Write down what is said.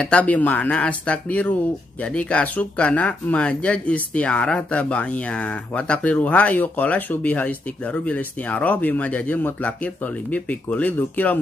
Eta bimakna astaqdiru. Jadi kaasup kana majaz isti'arah tabaiyah. Wa taqdiruha yuqala syubiha istiqdaru bil isti'arah bimajazil mutlaqi talibi fi kulli dzukira.